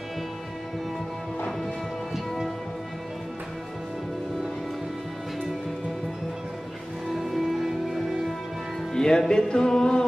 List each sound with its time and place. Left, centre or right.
7.2 s music: centre
8.9 s music: centre